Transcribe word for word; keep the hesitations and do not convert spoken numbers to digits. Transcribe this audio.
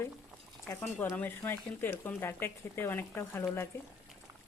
এখন গরমের সময় কিন্তু এরকম ডালটা খেতে অনেকটা ভালো লাগে।